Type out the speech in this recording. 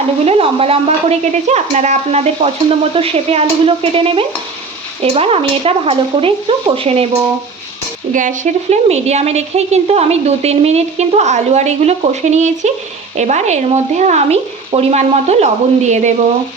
আলুগুলো লম্বা লম্বা করে কেটেছি, আপনারা আপনাদের পছন্দ মতো শেপে আলুগুলো কেটে নেবেন। এবার আমি এটা ভালো করে একটু কষে নেব। গ্যাসের ফ্লেম মিডিয়ামে রেখেই কিন্তু আমি 2-3 মিনিট কিন্তু আলু আর এগুলো কষে নিয়েছি। এবার এর মধ্যে আমি পরিমাণ মতো লবণ দিয়ে দেব।